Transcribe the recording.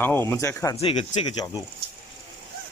然后我们再看这个角度。